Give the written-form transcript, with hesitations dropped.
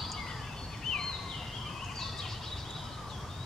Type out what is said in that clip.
(no speech)